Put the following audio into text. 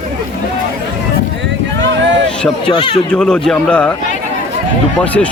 সবচেয়ে আশ্চর্য হলো যে আমরা দুপাশে।